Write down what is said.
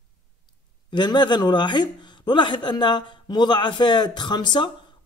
إذا ماذا نلاحظ؟ نلاحظ أن مضاعفات 5.